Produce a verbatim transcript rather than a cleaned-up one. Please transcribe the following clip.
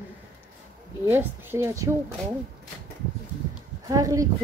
Jest przyjaciółką Harley.